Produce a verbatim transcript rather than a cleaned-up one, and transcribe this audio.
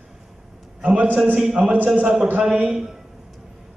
Amarchand C Amarchand Sa Kothari.